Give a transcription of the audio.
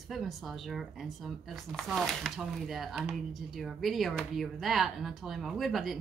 Foot massager and some Epsom salts, and told me that I needed to do a video review of that, and I told him I would, but I didn't.